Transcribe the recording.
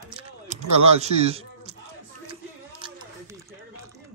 Got a lot of cheese.